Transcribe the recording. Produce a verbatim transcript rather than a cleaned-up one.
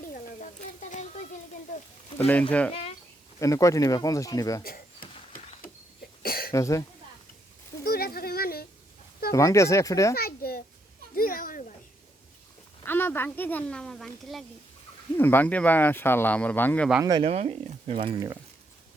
Chocolate colour কইছিল কিন্তু। তাহলে এনসে এনে কয়টি নিবা? পঞ্চাশটি নিবা, ঠিক আছে? দুইটা থাকে মানে। তো ভাঙটি আছে একশো টাকা। সাইডে দুইটা আমার। আমার বাংটি দেন না, আমার বাংটি লাগে। হুম, ভাঙটি বা শালা আমার ভাঙ্গে ভাঙ্গাইলাম আমি, তুমি ভাঙটি নিবা।